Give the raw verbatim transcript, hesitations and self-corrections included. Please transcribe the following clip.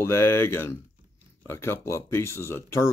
Egg and a couple of pieces of turkey.